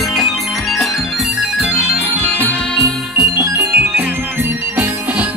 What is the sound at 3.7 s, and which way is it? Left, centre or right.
Music, right.